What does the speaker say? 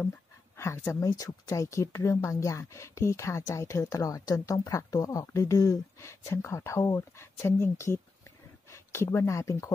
ม หากจะไม่ฉุกใจคิดเรื่องบางอย่างที่คาใจเธอตลอดจนต้องผลักตัวออกดื้อๆ ฉันขอโทษ ฉันยังคิดว่านายเป็นคน